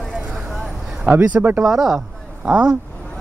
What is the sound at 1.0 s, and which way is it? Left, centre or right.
Speech, right.